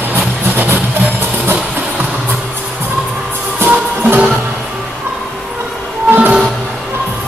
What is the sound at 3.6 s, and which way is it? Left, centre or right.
Music, right.